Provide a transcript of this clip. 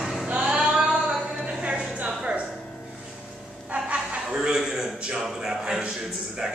No, let's get the parachutes on first. Are we really gonna jump without parachutes? Is it that